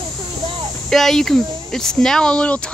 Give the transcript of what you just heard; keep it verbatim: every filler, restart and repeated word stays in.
Yeah, you can. It's now a little.